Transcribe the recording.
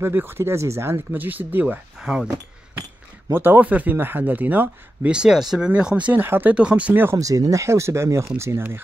بك أختي العزيزة، عندك ما تجيش تدي واحد. حاولي متوفر في محلاتنا بسعر 750، حطيته 550، نحيو 750 هذه.